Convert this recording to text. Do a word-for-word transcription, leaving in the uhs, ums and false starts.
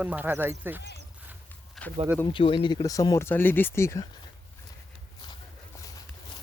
पण भरा जायचंय. तर बघा, तुमची वहिनी तिकडं समोर चालली दिसती का?